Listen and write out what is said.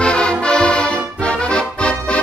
(no speech)